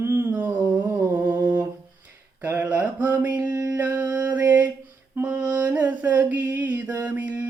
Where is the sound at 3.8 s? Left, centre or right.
Right.